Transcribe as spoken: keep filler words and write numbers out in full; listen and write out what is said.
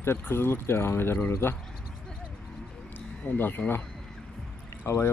Hep kızıllık devam eder orada. Ondan sonra havaya.